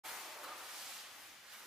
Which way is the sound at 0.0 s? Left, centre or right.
Centre.